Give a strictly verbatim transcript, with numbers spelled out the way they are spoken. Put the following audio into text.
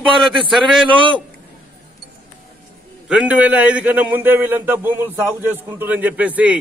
భారతి సర్వేలో రెండు వేల ఐదు కన్నా ముందే వీళ్ళంతా భూములు సాగు చేసుకుంటున్నారని చెప్పేసి.